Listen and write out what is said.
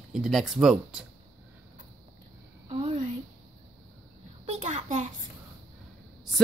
in the next vote. Alright. We got this.